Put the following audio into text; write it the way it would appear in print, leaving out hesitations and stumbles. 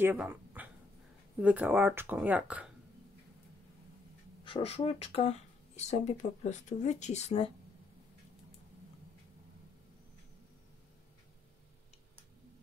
Wam wykałaczką jak szaszłyczka i sobie po prostu wycisnę.